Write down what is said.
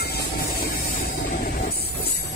(no speech)